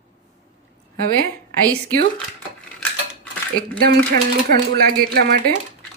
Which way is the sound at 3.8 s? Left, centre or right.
Right.